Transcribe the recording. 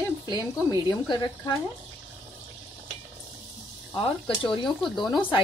Flame को medium कर रखा है और कचौरियों को दोनों साइड।